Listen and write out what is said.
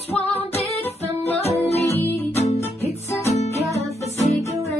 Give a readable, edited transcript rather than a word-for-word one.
One big family. It's a Cafe cigarette.